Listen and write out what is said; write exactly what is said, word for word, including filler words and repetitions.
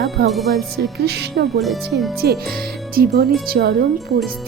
ভগবান শ্রীকৃষ্ণ বলেছেন যে জীবনে চরম পরিস্থিতি।